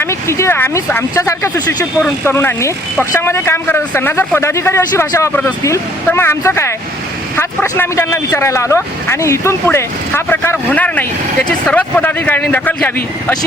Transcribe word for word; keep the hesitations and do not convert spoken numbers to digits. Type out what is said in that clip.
आम्ही किती आम्ही आमच्यासारख्या सुशिक्षित तरुण तरुणांनी पक्षामध्ये काम करत असताना जर पदाधिकारी अशी भाषा वापरत असतील तर मग आमचं काय? हाच प्रश्न आम्ही त्यांना विचारायला आलो आणि इथून पुढे हा प्रकार होणार नाही याची सर्वच पदाधिकाऱ्यांनी दखल घ्यावी अशी.